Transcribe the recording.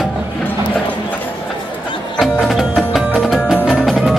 (no speech)